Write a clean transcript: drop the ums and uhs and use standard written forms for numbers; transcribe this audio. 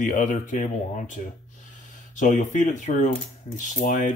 The other cable onto. So you'll feed it through and you slide.